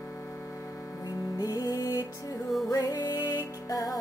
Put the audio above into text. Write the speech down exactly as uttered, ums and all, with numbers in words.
We need to wake up.